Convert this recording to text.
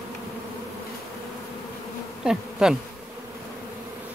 There, done.